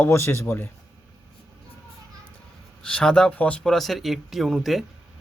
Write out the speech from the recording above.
অবশেষ বলে। সাদা ফসফরাসের একটি অণুতে